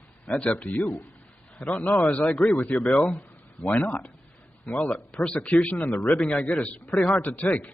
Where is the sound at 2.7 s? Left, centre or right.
Centre.